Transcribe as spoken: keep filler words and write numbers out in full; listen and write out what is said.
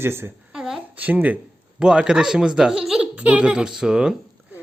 Evet. Şimdi bu arkadaşımız da burada dursun.